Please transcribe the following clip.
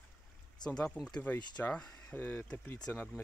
Są dwa punkty wejścia, Teplice nad